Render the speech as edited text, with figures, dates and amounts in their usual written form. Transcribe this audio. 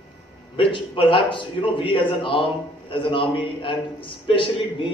Which perhaps, we as an army, and especially me.